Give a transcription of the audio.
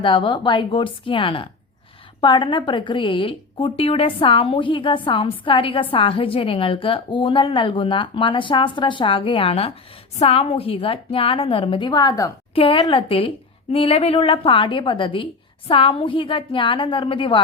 വൈഗോട്സ്കിയാണ്. പഠന പ്രക്രിയയിൽ കുട്ടിയുടെ സാമൂഹിക സാംസ്കാരിക സാഹചര്യങ്ങൾക്ക് ഊന്നൽ നൽകുന്ന മനഃശാസ്ത്ര ശാഖയാണ് സാമൂഹിക ജ്ഞാനനിർമ്മിതിവാദം. കേരളത്തിൽ നിലവിലുള്ള പാഠ്യപദ്ധതി സാമൂഹിക ജ്ഞാനനിർമ്മിതിവാദ.